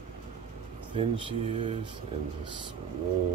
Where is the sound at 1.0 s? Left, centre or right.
Centre.